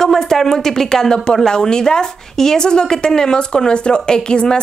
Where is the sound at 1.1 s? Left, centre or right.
Left.